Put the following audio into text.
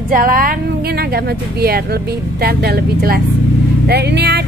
Jalan mungkin agak maju biar lebih detail dan lebih jelas. Dan ini.